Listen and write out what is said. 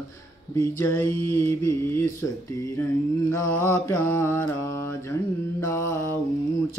विजयी विश्व तिरंगा प्यारा झंडा ऊंचा।